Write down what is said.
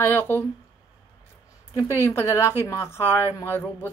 Ayaw ko. Siyempre yung panlalaki, mga car, mga robot.